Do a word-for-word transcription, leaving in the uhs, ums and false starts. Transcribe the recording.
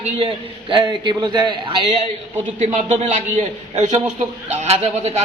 লাগিয়ে, কি বলে যে এআই প্রযুক্তির মাধ্যমে লাগিয়ে এই সমস্ত আজে বাজে কাজ।